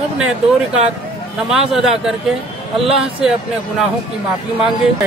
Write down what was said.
सबने 2 रकात नमाज अदा करके अल्लाह से अपने गुनाहों की माफ़ी मांगे।